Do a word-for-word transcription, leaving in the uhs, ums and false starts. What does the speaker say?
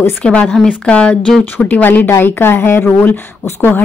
इसके बाद हम इसका जो छोटी वाली डाई का है रोल उसको।